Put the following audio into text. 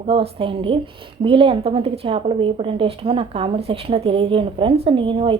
వస్తాయండి. మీలో ఎంతమందికి చేపలు వేపుడు అంటే ఇష్టమో నాకు కామెంట్ సెక్షన్లో తెలియజేయండి ఫ్రెండ్స్. నేను.